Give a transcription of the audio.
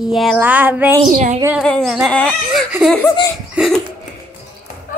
E ela vem.